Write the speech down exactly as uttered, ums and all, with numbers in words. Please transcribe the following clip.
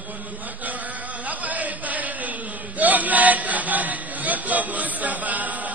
Doom lay taxan.